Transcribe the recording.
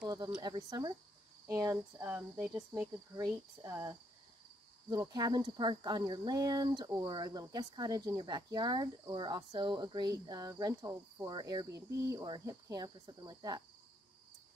Of them every summer, and they just make a great little cabin to park on your land, or a little guest cottage in your backyard, or also a great rental for Airbnb or Hipcamp or something like that.